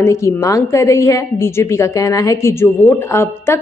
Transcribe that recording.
की मांग कर रही है। बीजेपी का कहना है कि जो वोट अब तक